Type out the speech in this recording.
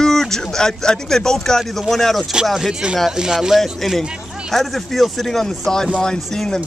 Huge. I think they both got either one out or two out hits in that last inning. How does it feel sitting on the sideline, seeing them